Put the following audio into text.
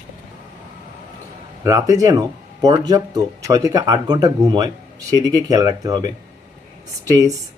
রাতে যেন পর্যাপ্ত 6 থেকে 8 ঘন্টা ঘুম হয় সেদিকে খেয়াল রাখতে হবে। স্ট্রেস,